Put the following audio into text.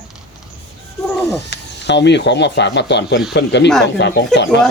เฮามีของมาฝากมาต้อนเพิ่น เพิ่นก็มีของฝากของต้อนเฮา